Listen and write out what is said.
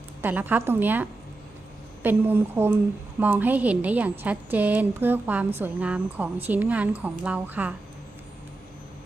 แต่ละพับตรงนี้ เป็นมุมคมมองให้เห็นได้อย่างชัดเจนเพื่อความสวยงามของชิ้นงานของเราค่ะ